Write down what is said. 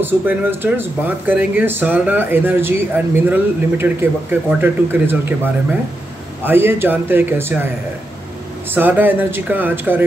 Super investors, बात करेंगे Sarda energy and mineral limited के क्वार्टर 2 के रिजल्ट के बारे में। आइए जानते हैं कैसे आए हैं। सारडा एनर्जी का आज का रेट।